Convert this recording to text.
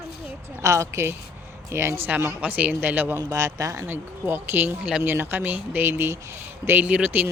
Ah, okay. Yan, sama ko kasi yung dalawang bata. Nag-walking. Alam niyo na kami. Daily routine.